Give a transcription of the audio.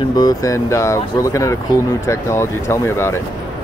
Booth, and we're looking at a cool new technology. Tell me about it.